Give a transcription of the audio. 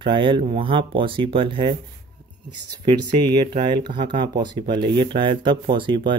Trial वहाँ possible है। फिर से ये ट्रायल कहाँ कहाँ पॉसिबल है? ये ट्रायल तब पॉसिबल।